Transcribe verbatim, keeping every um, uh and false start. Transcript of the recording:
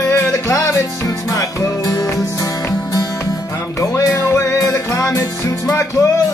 Where the climate suits my clothes. I'm going where the climate suits my clothes.